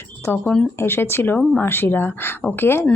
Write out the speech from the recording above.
তখন এসেছিল মাসিরা ওকে।